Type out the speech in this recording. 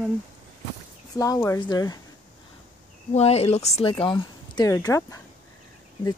Flowers there. Why it looks like teardrop. The